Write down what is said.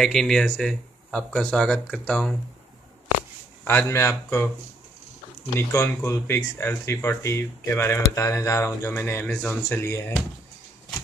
Take India से आपका स्वागत करता हूं। आज मैं आपको Nikon Coolpix L340 के बारे में बताने जा रहा हूं, जो मैंने अमेज़ोन से लिया है।